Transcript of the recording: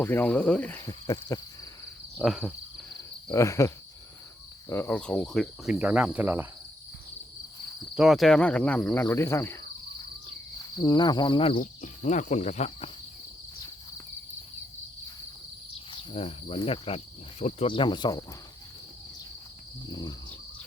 พี่น้องเอ้ย เอาเขาขึ้นจากน้ำซะแล้วล่ะ ต่อแต่มากับน้ำนั่นรถที่ทางนี้ หน้าหอมหน้าหลุบหน้าก้นกระทะ บรรยากาศสดๆยามมื้อเช้า